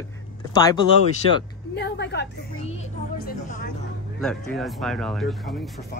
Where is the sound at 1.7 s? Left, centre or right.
Left.